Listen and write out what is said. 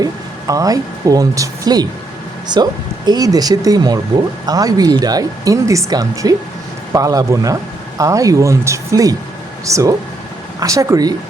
I won't flee. So এই দেশেতেই মরবো। I will die in this country. পালাবো না। I won't flee. So আশা করি।